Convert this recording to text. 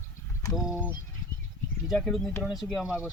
તો બીજા ખેડૂત મિત્રોને શું કહેવા માગો?